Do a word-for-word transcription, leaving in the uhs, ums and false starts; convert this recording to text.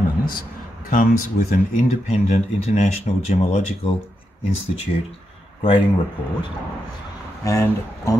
Diamonds comes with an independent International Gemological Institute grading report, and on